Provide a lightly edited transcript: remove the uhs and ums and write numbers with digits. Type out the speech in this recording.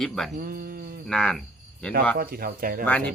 บัดนี้ นั่น เห็นบ่ ครับ พอสิเข้าใจแล้ว บัดนี้